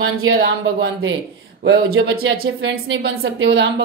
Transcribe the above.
जी और राम भगवान थे। वो जो बच्चे अच्छे फ्रेंड्स नहीं बन सकते, वो राम।